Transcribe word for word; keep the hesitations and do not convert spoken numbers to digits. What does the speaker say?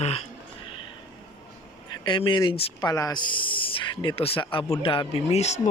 Emirates Palace dito sa Abu Dhabi mismo.